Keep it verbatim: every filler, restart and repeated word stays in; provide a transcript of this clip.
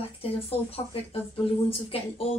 Collected a full pocket of balloons of getting all.